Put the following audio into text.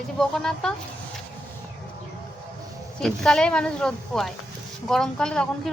বেশি বকো না তো। শীতকালে মানুষ রোদ পোয়ায়, গরমকালে তখন কি?